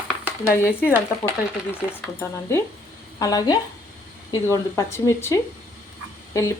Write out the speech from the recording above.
ఇలా చేసి ఇదంతా పొట్టు అయితే తీసేసుకుంటానండి. అలాగే ఇదిగోండి పచ్చిమిర్చి, ఎల్లి.